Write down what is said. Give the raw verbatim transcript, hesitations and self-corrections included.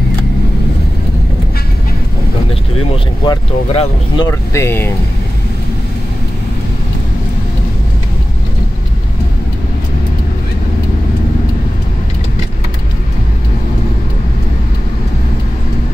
Donde estuvimos en cuarto grados norte.